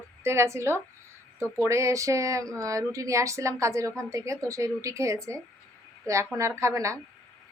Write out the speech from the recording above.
পড়তে গেছিলো, তো পড়ে এসে রুটি নিয়ে আসছিলাম কাজের ওখান থেকে, তো সেই রুটি খেয়েছে, তো এখন আর খাবে না।